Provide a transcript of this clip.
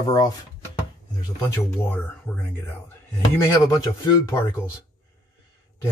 Cover off, and there's a bunch of water we're going to get out. And you may have a bunch of food particles.